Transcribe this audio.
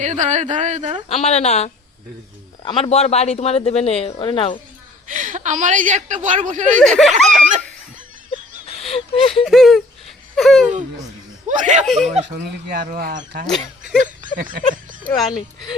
এটা ধরো, এটা ধরো, এটা ধরো। আমারে না, আমার বর বাড়ি তোমারে দেবে নে, ওরে নাও। আমার এই যে একটা বর বসে রয়েছে। ওই শুনলি কি আরো আর খায়? বানি।